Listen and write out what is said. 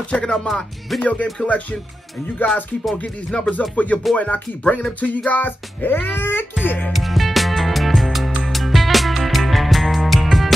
Checking out my video game collection, and you guys keep on getting these numbers up for your boy, and I keep bringing them to you guys. Heck yeah!